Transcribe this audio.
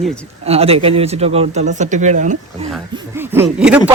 അതെ, കഞ്ഞി വെച്ചിട്ടൊക്കെ കൊടുത്തുള്ള സർട്ടിഫൈഡ് ആണ് ഇത്.